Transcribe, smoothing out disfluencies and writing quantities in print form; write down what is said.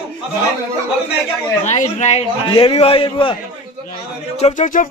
अब मैं क्या बोलता हूँ, राइट राइट। ये भी हुआ, ये भी हुआ। चुप चुप चुप।